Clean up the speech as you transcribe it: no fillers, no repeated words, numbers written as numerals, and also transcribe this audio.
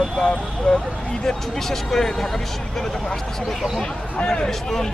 ঈদের ছুটি শেষ করে ঢাকা বিশ্ববিদ্যালয়ে যখন আসতেছিল তখন আমরা একটা বিস্ফোরণ।